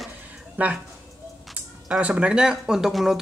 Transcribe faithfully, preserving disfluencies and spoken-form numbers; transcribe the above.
Nah, uh, sebenarnya untuk menutup